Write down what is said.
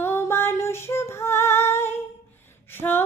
মানুষ ভাই।